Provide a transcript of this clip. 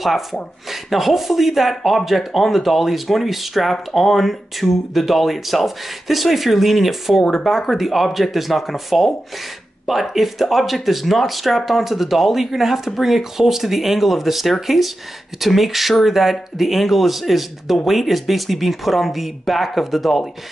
Platform. Now, hopefully that object on the dolly is going to be strapped on to the dolly itself. This way, if you're leaning it forward or backward, the object is not going to fall. But if the object is not strapped onto the dolly, you're going to have to bring it close to the angle of the staircase to make sure that the angle is the weight is basically being put on the back of the dolly.